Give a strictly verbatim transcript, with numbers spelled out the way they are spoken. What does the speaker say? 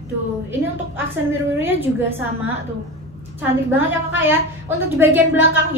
Tuh, ini untuk aksen biru-birunya juga sama tuh. Cantik banget ya kakak ya. Untuk di bagian belakangnya.